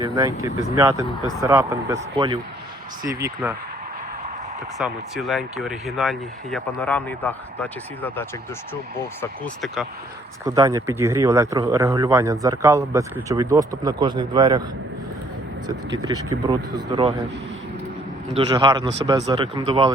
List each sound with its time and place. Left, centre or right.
0.0 s speech: centre
4.8 s speech: centre
10.4 s speech: centre
15.6 s speech: centre
18.3 s speech: centre